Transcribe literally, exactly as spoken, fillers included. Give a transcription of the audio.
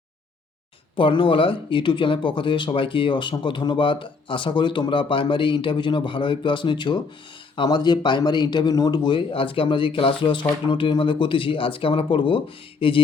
পর্ণওয়ালা YouTube চ্যানেলের পক্ষ থেকে সবাইকে অসংখ্য ধন্যবাদ। আশা করি তোমরা প্রাইমারি ইন্টারভিউর জন্য ভালোভাবে প্রিপারেশন নিচ্ছ। আমাদের যে primary interview note বইয়ে আজকে আমরা যে ক্লাসগুলো শর্ট নোটের মধ্যে করতেছি, আজকে আমরা পড়বো এই যে।